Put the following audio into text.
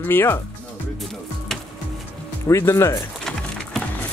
Me up. No, read the note. Read the note.